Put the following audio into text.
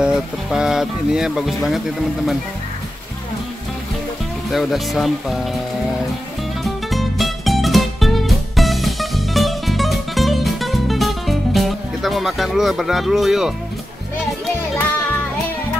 Tempat ininya bagus banget nih teman-teman. Kita udah sampai. Kita mau makan dulu, berdoa dulu yuk.